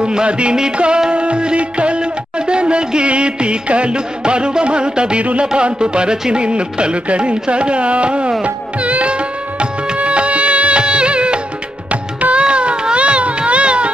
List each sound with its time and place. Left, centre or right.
0.0 s music: right
11.9 s music: right
12.4 s music: right